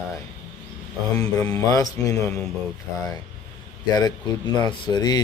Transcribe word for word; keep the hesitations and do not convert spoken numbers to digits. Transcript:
અહમ બ્રહ્માસ્મિનો અનુભવ થાય, ત્યારે ખુદના શરીર.